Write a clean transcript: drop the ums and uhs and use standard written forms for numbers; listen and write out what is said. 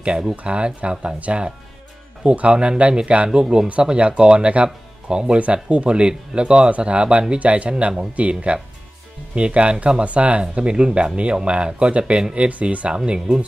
แก่ลูกค้าชาวต่างชาติ พวกเขานั้นได้มีการรวบรวมทรัพยากรนะครับของบริษัทผู้ผลิต และก็สถาบันวิจัยชั้นนำของจีนครับ มีการเข้ามาสร้างเครื่องบินรุ่นแบบนี้ออกมา ก็จะเป็น FC31 รุ่น